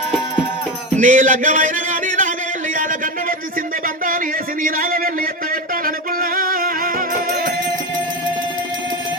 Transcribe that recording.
నీ లగ్గమైన గాని నాగవల్లి అలా కన్న వచ్చి సింధ బంధాలు వేసి నీ నాగవల్లి ఎత్త పెట్టాలనుకున్నా.